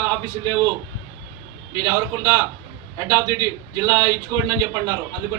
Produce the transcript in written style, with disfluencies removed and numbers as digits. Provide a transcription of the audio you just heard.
ఆఫీసులు లేవు, మీరు ఎవరికుండా head of the జిల్లా ఇచ్చుకోండి అని చెప్పన్నారు. అందుకని.